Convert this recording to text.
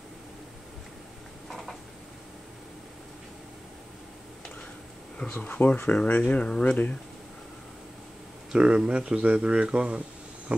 There's a forfeit right here already. The match was at 3 o'clock.